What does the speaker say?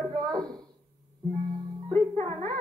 Fritz sarana.